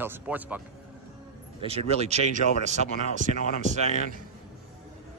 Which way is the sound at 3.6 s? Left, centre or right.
Right.